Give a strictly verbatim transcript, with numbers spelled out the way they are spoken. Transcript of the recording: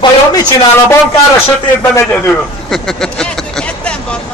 Vajon mit csinál a bankár a sötétben egyedül? Lehet, hogy ketten vannak.